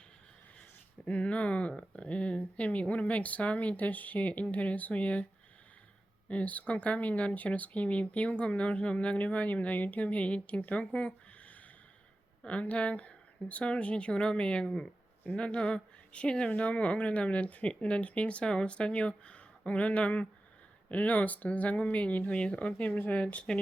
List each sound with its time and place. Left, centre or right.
1.0 s speech: left
6.2 s speech: left
12.5 s speech: left